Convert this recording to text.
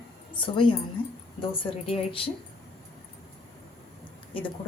சுவையான தோசை ரெடி ஆயிடுச்சு. இது கூட.